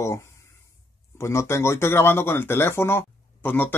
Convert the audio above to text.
Pues no tengo. Hoy estoy grabando con el teléfono. Pues no tengo.